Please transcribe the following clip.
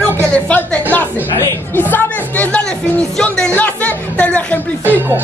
Que le falta enlace. ¿Y sabes qué es la definición de enlace? Te lo ejemplifico.